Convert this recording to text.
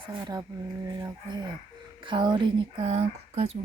알아보려고 해요. 가을이니까 국화.